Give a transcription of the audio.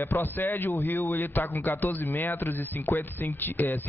Procede, o rio ele está com 14 metros e 50